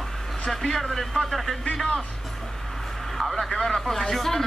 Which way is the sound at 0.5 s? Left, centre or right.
Centre.